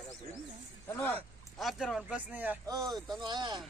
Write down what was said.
Tanu, jar OnePlus ne ya. Oh, tanu aya.